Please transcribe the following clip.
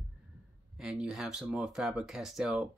And you have some more Faber-Castell